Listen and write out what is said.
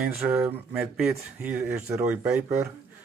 Mensen met pit, hier is de rode peper.